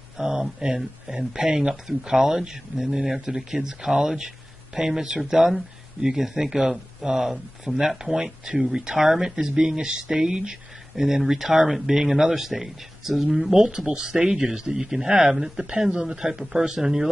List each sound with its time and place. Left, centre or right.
0.2 s speech: centre
13.6 s speech: centre